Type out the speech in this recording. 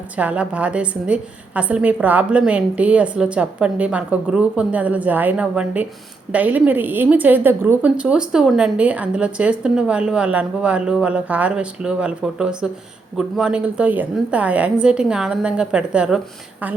చాలా బాధేసింది. అసలు మీ ప్రాబ్లం ఏంటి అసలు చెప్పండి. మనకు గ్రూప్ ఉంది, అందులో జాయిన్ అవ్వండి. డైలీ మీరు ఏమి చేయొద్దు, గ్రూప్ని చూస్తూ ఉండండి. అందులో చేస్తున్న వాళ్ళు వాళ్ళ అనుభవాలు, వాళ్ళ హార్వెస్ట్లు, వాళ్ళ ఫొటోస్, గుడ్ మార్నింగ్లతో ఎంత యాంగ్జైటింగ్ ఆనందంగా పెడతారో.